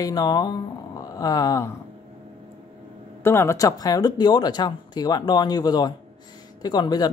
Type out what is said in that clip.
Nó tức là nó chập hay nó đứt diode ở trong thì các bạn đo như vừa rồi. Thế còn bây giờ.